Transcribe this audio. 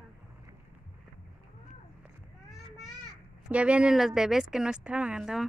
Ya vienen los bebés que no estaban, andaban.